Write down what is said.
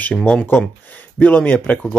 Momkom. Bilo mi je preko